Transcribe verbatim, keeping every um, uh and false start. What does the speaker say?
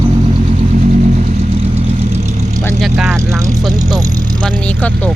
บรรยากาศหลังฝนตก วันนี้ก็ตก